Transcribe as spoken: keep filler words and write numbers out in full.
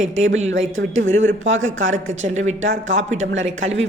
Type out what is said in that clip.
டேபிளில் வைத்துவிட்டு விறுவிறுப்பாக காருக்கு சென்று விட்டார். காப்பி டம்ளரை கழுவி.